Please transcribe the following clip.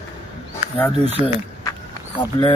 या दिवशी आपले.